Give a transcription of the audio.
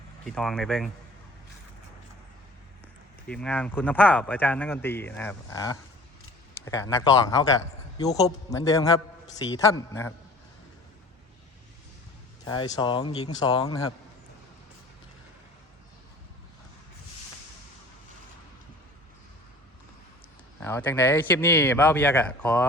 พี่น้องในเบิง ทีมงานคุณภาพอาจารย์นักดนตรีนะครับ แล้วก็นักร้องเขาก็อยู่ครบเหมือนเดิมครับสี่ท่านนะครับ ชายสองหญิงสองนะครับ เอาจังไหนคลิปนี้บ้าวเบียร์กะขอ